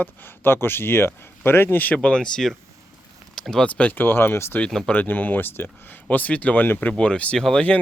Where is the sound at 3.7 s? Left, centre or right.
Left.